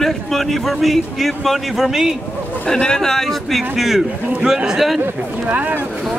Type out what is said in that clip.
Collect money for me, give money for me, and then I speak to you. You understand?